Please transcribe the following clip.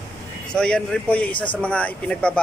So yan rin po yung isa sa mga ipinagbabawal.